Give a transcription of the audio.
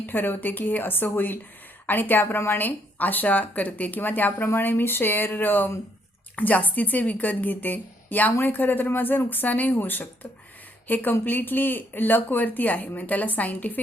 ठरवते की हे असं होईल आणि त्याप्रमाणे आशा करते किंवा त्याप्रमाणे मी शेअर जास्तीचे विकत घेते. यामुळे खरं तर माझं नुकसानही होऊ शकतं. हे कम्प्लिटली लकवरती आहे, म्हणजे त्याला सायंटिफिक.